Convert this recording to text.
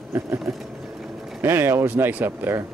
Anyhow, it was nice up there.